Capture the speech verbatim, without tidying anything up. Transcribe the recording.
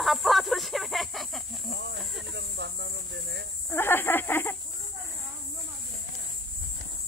아빠 조심해. 아, 애들이랑 만나면 되네.